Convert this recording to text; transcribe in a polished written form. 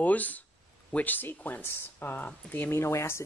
Which sequence the amino acid.